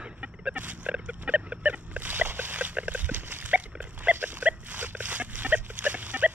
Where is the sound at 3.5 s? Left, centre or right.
Right.